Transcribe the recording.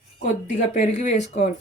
కొద్దిగా పెరుగు వేసుకోవాలి.